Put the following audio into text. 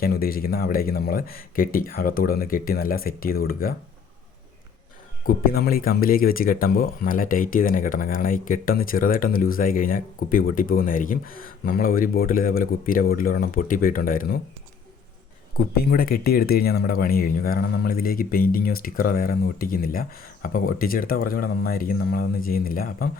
ഉദ്ദേശിക്കുന്നത് അവിടേക്ക് നമ്മൾ കെട്ടി അകത്തൂടെ ഒന്ന് കെട്ടി നല്ല സെറ്റ് ചെയ്ത് കൊടുക്കുക. കുപ്പി നമ്മൾ ഈ കമ്പിലേക്ക് വെച്ച് കെട്ടുമ്പോൾ നല്ല ടൈറ്റ് ചെയ്ത് തന്നെ കെട്ടണം. കാരണം ഈ കെട്ടൊന്ന് ചെറുതായിട്ടൊന്ന് ലൂസായി കഴിഞ്ഞാൽ കുപ്പി പൊട്ടിപ്പോകുന്നതായിരിക്കും. നമ്മൾ ഒരു ബോട്ടിൽ ഇതേപോലെ കുപ്പിയുടെ ബോട്ടിൽ ഒരെണ്ണം പൊട്ടിപ്പോയിട്ടുണ്ടായിരുന്നു. കുപ്പിയും കൂടെ കെട്ടിയെടുത്ത് കഴിഞ്ഞാൽ നമ്മുടെ പണി കഴിഞ്ഞു. കാരണം നമ്മളിതിലേക്ക് പെയിൻറ്റിങ്ങോ സ്റ്റിക്കറോ വേറെ ഒന്നും ഒട്ടിക്കുന്നില്ല. അപ്പോൾ ഒട്ടിച്ചെടുത്താൽ കുറച്ചും കൂടെ നന്നായിരിക്കും. നമ്മളതൊന്നും ചെയ്യുന്നില്ല. അപ്പം.